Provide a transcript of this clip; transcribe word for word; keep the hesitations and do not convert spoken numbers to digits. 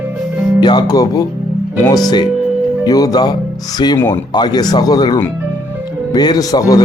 யாக்கோபு, மோசே, யூதா, சீமோன் ஆகிய சகோதரர்களும் வேறு சகோதரர்.